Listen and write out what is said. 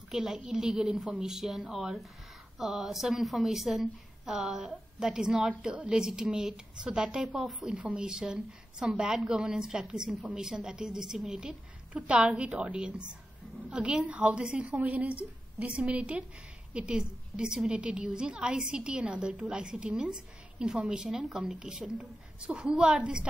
Okay, like illegal information or some information that is not legitimate. So that type of information, some bad governance practice information that is disseminated to target audience. Again, how this information is disseminated? It is disseminated using ICT and other tool. ICT means information and communication tool. So who are these